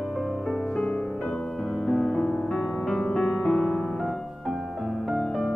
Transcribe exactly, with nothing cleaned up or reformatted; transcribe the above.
(no speech)